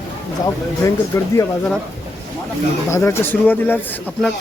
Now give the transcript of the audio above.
जाव भयंकर गर्दी आहे बाजारात. बाजाराच्या सुरुवातीलाच आपणाक.